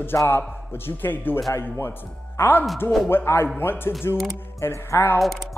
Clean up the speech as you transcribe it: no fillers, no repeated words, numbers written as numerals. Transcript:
Job, but you can't do it how you want to. I'm doing what I want to do and how